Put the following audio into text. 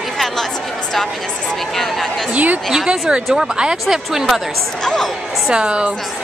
We've had lots of people stopping us this weekend, and that does You guys are adorable. I actually have twin brothers. Oh. So.